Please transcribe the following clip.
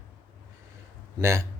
นะ